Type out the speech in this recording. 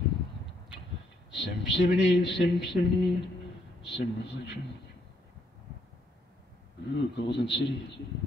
SimSimi, SimSimi, Sim Reflection. Ooh, Golden City.